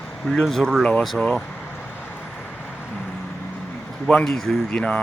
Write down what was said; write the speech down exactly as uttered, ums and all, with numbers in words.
훈련소를 나와서 음, 후반기 교육이나.